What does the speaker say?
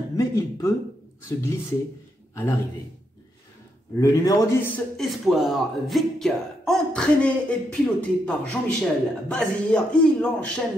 Mais il peut se glisser à l'arrivée. Le numéro 10, Espoir Vic, entraîné et piloté par Jean-Michel Bazire, il enchaîne.